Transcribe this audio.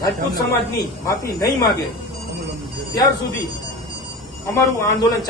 રાજપૂત સમાજની માફી નહીં માગે ત્યાર સુધી અમારું આંદોલન.